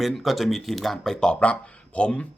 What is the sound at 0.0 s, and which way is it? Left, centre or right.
Speech, centre.